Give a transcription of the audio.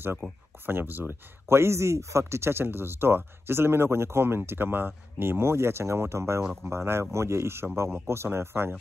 Yako kufanya vizuri. Kwa hizi fact chache nilizozitoa, just let me know kwenye comment kama ni moja ya changamoto ambayo unakumbana nayo, moja ya issue ambayo makosa unayofanya.